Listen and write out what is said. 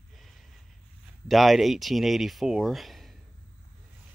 Died 1884.